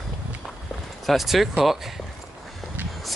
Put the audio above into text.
So that's 2 o'clock.